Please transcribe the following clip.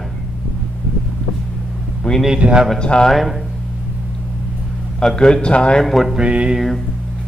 We need to have a time. A good time would be